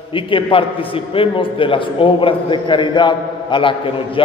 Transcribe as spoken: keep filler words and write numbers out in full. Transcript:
Y que participemos de las obras de caridad a las que nos llama.